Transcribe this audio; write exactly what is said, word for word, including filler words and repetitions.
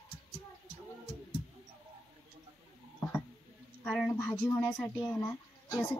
कारण भाजी होण्यासाठी आहे ना ते असं.